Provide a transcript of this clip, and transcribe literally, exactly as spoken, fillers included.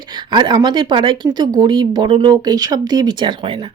আর আমাদের পাড়ায় কিন্তু গরিব বড়লোক এইসব দিয়ে বিচার হয় না।